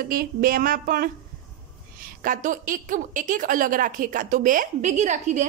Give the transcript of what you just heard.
શકે બેમાં પણ, કાં તો એક એક એક અલગ રાખે, કાં તો બે ભેગી રાખી દે.